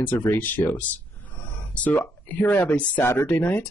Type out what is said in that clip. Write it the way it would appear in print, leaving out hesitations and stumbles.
Of ratios. So here I have a Saturday night.